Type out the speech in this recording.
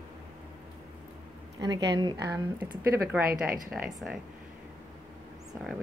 And again, it's a bit of a grey day today, so sorry.